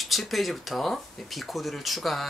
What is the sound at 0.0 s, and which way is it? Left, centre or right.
Speech, centre.